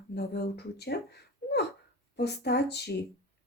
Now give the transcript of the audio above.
Nowe uczucie? No, w postaci.